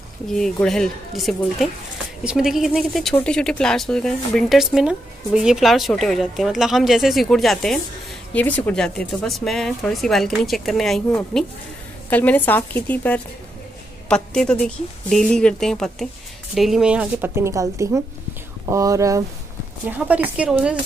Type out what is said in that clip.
ये गुड़हल जिसे बोलते हैं, इसमें देखिए कितने कितने छोटे छोटे फ्लावर्स हो गए हैं। विंटर्स में ना वो ये फ्लावर्स छोटे हो जाते हैं, मतलब हम जैसे सिकुड़ जाते हैं ये भी सिकुड़ जाते हैं। तो बस मैं थोड़ी सी बालकनी चेक करने आई हूँ अपनी। कल मैंने साफ़ की थी, पर पत्ते तो देखिए डेली गिरते हैं पत्ते, डेली मैं यहाँ के पत्ते निकालती हूँ। और यहाँ पर इसके रोजेज।